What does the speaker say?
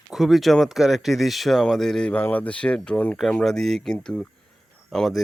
খুবই চমৎকার একটি দৃশ্য আমাদের এই বাংলাদেশে ড্রোন ক্যামেরা দিয়ে কিন্তু আমাদের।